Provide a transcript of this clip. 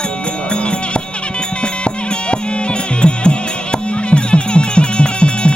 (no speech)